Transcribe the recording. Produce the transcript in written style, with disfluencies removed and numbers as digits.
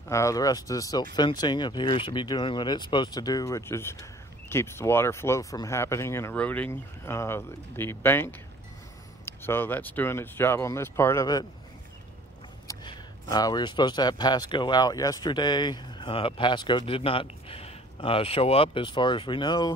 The rest of the silt fencing appears to be doing what it's supposed to do, which is keeps the water flow from happening and eroding the bank. So that's doing its job on this part of it. We were supposed to have Passco out yesterday. Passco did not show up as far as we know.